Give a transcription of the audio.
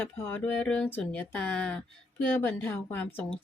ฉพาะด้วยเรื่องสุญญตา เพื่อบรรเทาความสง